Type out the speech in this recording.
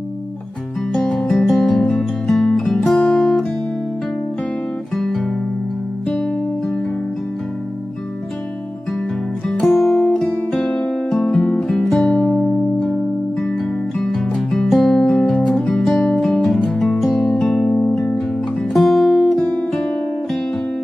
(no speech)